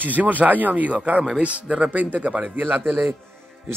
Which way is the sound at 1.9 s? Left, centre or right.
Right.